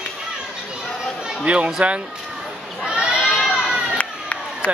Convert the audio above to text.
李永山。